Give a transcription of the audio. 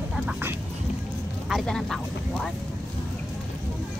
Ari tanan tao sa kuwan.